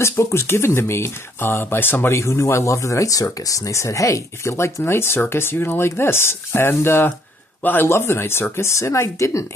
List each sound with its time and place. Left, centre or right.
0.0 s speech: left
2.1 s speech: left